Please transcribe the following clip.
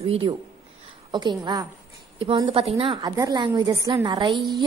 Video. ஓகேங்களா? இப்போ வந்து பார்த்தீங்கன்னா அதர் லாங்குவேஜஸ்ல நிறைய.